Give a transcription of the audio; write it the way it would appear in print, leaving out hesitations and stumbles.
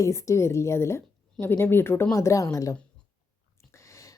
Taste വരില്ല അതിൽ. പിന്നെ ബീട്രൂട്ട് മധുരമാണല്ലോ.